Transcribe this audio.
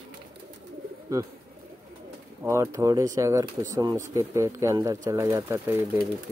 और थोड़े से अगर कुसुम उसके पेट के अंदर चला जाता तो ये बेबी।